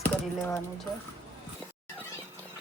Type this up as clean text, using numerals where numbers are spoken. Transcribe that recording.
કરી લેવાનું છે.